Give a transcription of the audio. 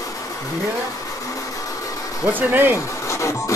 Did you hear that? What's your name?